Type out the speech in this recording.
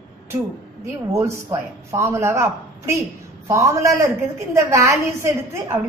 2 the whole square. ஃபார்முலாவை அப்படி ஃபார்முலால இருக்கிறதுக்கு இந்த வேல்யூஸ் எடுத்து அப்படி.